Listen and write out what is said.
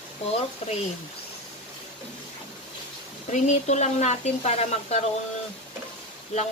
Pork ribs. Prinito lang natin para magkaroon lang.